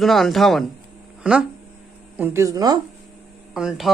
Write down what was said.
दूना 58 है ना, 29 दूना 58।